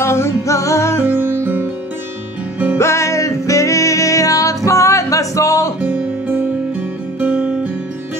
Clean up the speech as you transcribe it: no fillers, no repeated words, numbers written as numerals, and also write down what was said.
Baby, I find my soul.